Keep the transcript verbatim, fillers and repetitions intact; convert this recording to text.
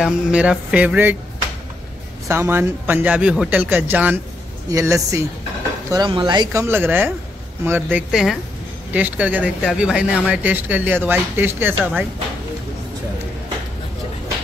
मेरा फेवरेट सामान पंजाबी होटल का जान, ये लस्सी। थोड़ा मलाई कम लग रहा है, मगर देखते हैं, टेस्ट करके देखते हैं। अभी भाई ने हमारे टेस्ट कर लिया, तो भाई टेस्ट कैसा भाई? अच्छा।